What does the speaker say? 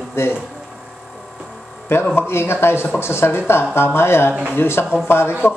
Hindi. Pero mag-ingat tayo sa pagsasalita. Tama yan. Yung isang kumpare ko,